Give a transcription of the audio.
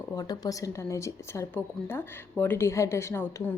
Water percent అనేది సరిపోకుండా body dehydration అవుతూ.